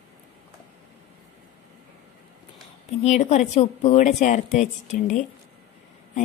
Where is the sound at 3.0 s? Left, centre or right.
Left.